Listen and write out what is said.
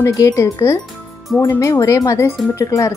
3 gate இருக்குது. மூணுமே ஒரே மாதிரி சிமெட்ரிக்கலாக.